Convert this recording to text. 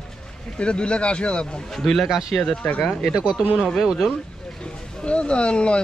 এটা 2,80,000 দাম। 2,80,000 টাকা। এটা কত মণ হবে ওজন? 9।